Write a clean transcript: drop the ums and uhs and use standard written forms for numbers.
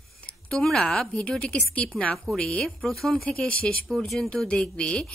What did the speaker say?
তোমরা ভিডিওটিকে স্কিপ না করে প্রথম থেকে শেষ পর্যন্ত দেখবে।